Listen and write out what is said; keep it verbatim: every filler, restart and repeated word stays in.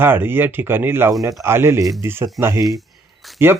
झाड या ठिकाणी लावण्यात आलेले दिसत नाही. या.